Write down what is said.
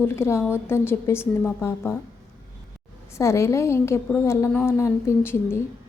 స్కూల్కి రావద్దని చెప్పేసింది మా పాప. సరేలే ఇంకెప్పుడు వెళ్ళను అని అనిపించింది.